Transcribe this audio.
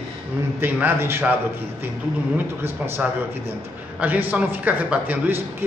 Não tem nada inchado aqui, tem tudo muito responsável aqui dentro. A gente só não fica rebatendo isso porque